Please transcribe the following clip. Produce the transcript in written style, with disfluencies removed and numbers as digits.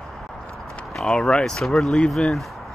All right, so we're leaving.